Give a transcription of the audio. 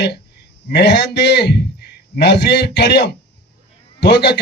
మెహందీ నజీర్ కడియం తోక.